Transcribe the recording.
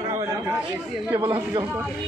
के बोला?